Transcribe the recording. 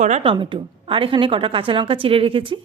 করা টমেটো। আর এখানে কটা কাঁচা লঙ্কা চিড়ে রেখেছি।